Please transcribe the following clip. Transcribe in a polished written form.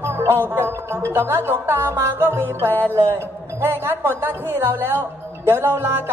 ออกจากสำนักหลวงตามาก็มีแฟนเลยถ้าอย่างนั้นหมดหน้าที่เราแล้ว เดี๋ยวเราลากลับ